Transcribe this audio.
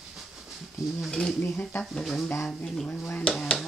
Thì giờ đi hết tóc được lần đào, cái quay qua đào.